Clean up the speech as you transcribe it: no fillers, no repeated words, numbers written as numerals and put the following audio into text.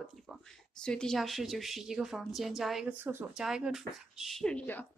地方，所以地下室就是一个房间加一个厕所加一个储藏室这样。